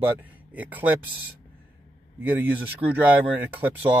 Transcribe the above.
But it clips. You got to use a screwdriver and it clips off.